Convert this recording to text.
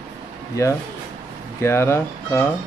या 11 का।